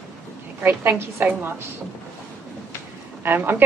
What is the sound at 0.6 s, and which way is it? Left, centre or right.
A woman's voice, right.